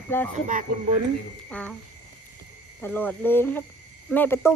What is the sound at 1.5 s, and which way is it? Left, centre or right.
Speech, centre.